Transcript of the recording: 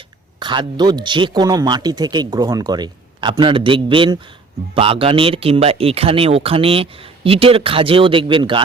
খাদ্য যে কোনো মাটি থেকে গ্রহণ করে। আপনারা দেখবেন বাগানের কিংবা এখানে ওখানে ইটের খাঁজেও দেখবেন গাছ।